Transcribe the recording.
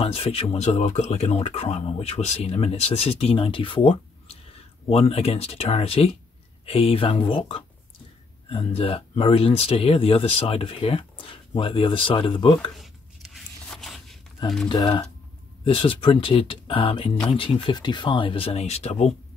Science fiction ones, although I've got like an odd crime one, which we'll see in a minute. So this is D94, One Against Eternity, A. Van Vogt, and Murray Leinster here, the other side of here, more like the other side of the book. And this was printed in 1955 as an Ace Double.